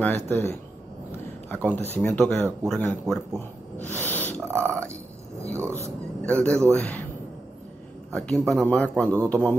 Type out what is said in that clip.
A este acontecimiento que ocurre en el cuerpo. Ay, Dios, el dedo es. Aquí en Panamá, cuando no tomamos